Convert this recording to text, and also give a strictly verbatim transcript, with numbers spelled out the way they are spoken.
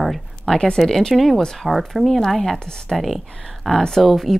Like I said, engineering was hard for me and I had to study. Uh, so if you